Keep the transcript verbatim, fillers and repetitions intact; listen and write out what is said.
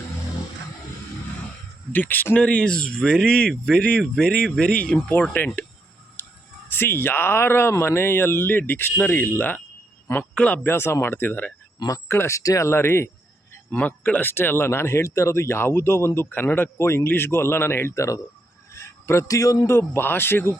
Dictionary is very very very very important. See, ಯಾರ ಮನೆಯಲ್ಲಿ dictionary ಇಲ್ಲ, ಮಕ್ಕಳು ಅಭ್ಯಾಸ ಮಾಡ್ತಿದ್ದಾರೆ. ಮಕ್ಕಳಷ್ಟೇ ಅಲ್ಲ ರೀ, ಮಕ್ಕಳಷ್ಟೇ ಅಲ್ಲ, ನಾನು ಹೇಳ್ತಾ ಇರೋದು ಯಾವುದೋ ಒಂದು ಕನ್ನಡಕ್ಕೋ ಇಂಗ್ಲೀಷ್ಗೋ ಅಲ್ಲ ನಾನು ಹೇಳ್ತಾ ಇರೋದು, ಪ್ರತಿಯೊಂದು ಭಾಷೆಗೂ.